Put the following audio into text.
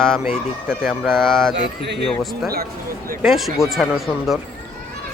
এই দিকটাতে আমরা দেখি কি অবস্থা, বেশ গোছানো সুন্দর।